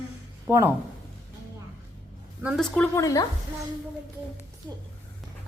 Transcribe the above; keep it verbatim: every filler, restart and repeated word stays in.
പോണോ? നന്ദ സ്കൂളിൽ പോണില്ല?